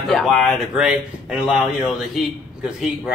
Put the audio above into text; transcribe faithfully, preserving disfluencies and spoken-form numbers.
Yeah. Or white or gray, and allow, you know, the heat, because heat